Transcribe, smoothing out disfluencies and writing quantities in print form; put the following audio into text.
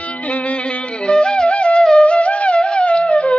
(no speech)